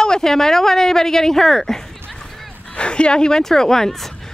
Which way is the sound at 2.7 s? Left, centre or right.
Centre.